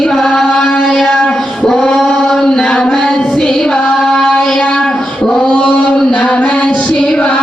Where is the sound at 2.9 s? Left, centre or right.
Centre.